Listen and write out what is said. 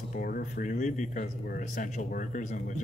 The border freely because we're essential workers and.